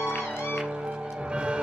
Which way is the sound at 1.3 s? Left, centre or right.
Right.